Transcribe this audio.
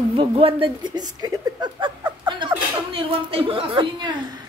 Buguan na squid. Ano, pinta mo ni one time mo kasoy niya.